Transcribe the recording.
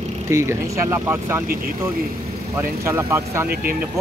ठीक है। इंशाल्लाह पाकिस्तान की जीत होगी और इंशाल्लाह पाकिस्तानी टीम ने।